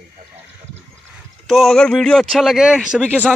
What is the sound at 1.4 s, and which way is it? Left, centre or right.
Speech, centre.